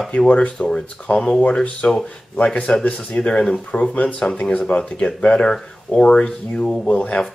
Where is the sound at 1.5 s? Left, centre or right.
Left.